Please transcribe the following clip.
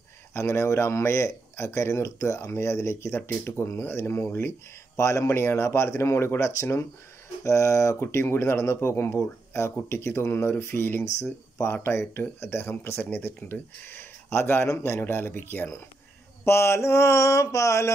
അങ്ങനെ ഒരു അമ്മയെ അക്കരെ നിർത്തുക, അമ്മയെ അതിലേക്ക് തട്ടിയിട്ട് കൊന്ന് അതിന് മുകളിൽ പാലം പണിയാണ്. ആ പാലത്തിന് മുകളിൽ കൂടെ അച്ഛനും കുട്ടിയും കൂടി നടന്നു പോകുമ്പോൾ ആ കുട്ടിക്ക് തോന്നുന്ന ഒരു ഫീലിങ്സ് പാട്ടായിട്ട് അദ്ദേഹം പ്രസന്റ് ചെയ്തിട്ടുണ്ട്. ആ ഗാനം ഞാനിവിടെ ആലപിക്കുകയാണ്. പാലോ പാലോ.